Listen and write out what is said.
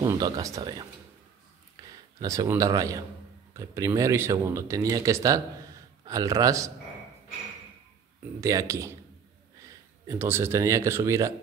Punto acá está, vean. La segunda raya. Okay, primero y segundo. Tenía que estar al ras de aquí. Entonces tenía que subir.